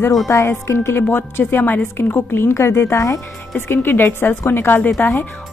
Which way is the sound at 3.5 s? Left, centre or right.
Left.